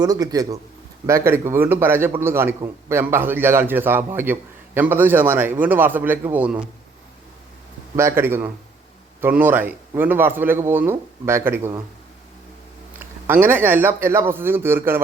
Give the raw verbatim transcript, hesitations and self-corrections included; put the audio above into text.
വീണ്ടും ക്ലിക്ക് ചെയ്തു, ബാക്ക് അടിക്കും. വീണ്ടും പരാജയപ്പെടുന്നു കാണിക്കും. ഇപ്പോൾ എൺപത് ഇല്ല, കാണിച്ചില്ല, സാ ഭാഗ്യം. എൺപത്തഞ്ച് ശതമാനമായി. വീണ്ടും വാട്സപ്പിലേക്ക് പോകുന്നു, ബാക്ക് അടിക്കുന്നു, തൊണ്ണൂറായി. വീണ്ടും വാട്സപ്പിലേക്ക് പോകുന്നു, ബാക്ക് അടിക്കുന്നു. അങ്ങനെ ഞാൻ എല്ലാ എല്ലാ പ്രോസസ്സിങ്ങും തീർക്കുകയാണ്.